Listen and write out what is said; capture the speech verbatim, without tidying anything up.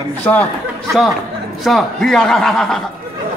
Sa, sa, sa, ria.